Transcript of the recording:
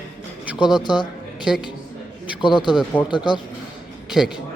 Çikolata, kek, çikolata ve portakal, kek.